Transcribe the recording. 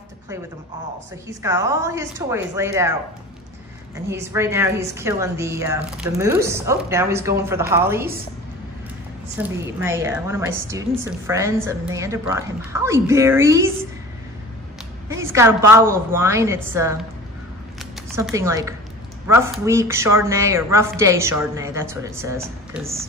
To play with them all. So he's got all his toys laid out. And he's right now he's killing the moose. Oh, now he's going for the hollies. One of my students and friends, Amanda, brought him holly berries. And he's got a bottle of wine. It's something like Rough Week Chardonnay or Rough Day Chardonnay. That's what it says, because